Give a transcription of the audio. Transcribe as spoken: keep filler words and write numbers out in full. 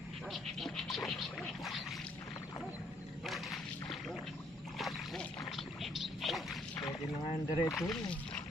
Pwede na nga yung diretso eh.